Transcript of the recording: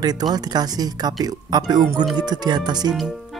Ritual dikasih api unggun gitu di atas ini.